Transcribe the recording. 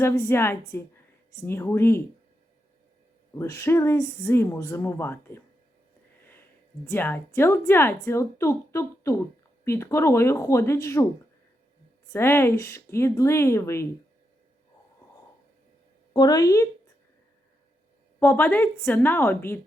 Завзяті снігурі лишились зиму зимувати. Дятел, дятел, тук-тук-тук, під корою ходить жук. Цей шкідливий короїд попадеться на обід.